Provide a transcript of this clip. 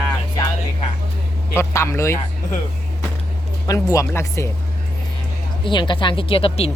ยัดเลยค่ะ รถต่ำเลย มันบวมมันอักเสบ อีหยังกระช่างที่เกี่ยวกับตีน